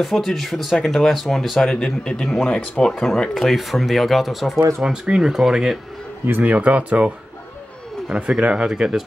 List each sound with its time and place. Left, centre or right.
0.0 s speech: centre
4.6 s speech: right
4.8 s speech: centre
6.4 s speech: right
8.1 s speech: centre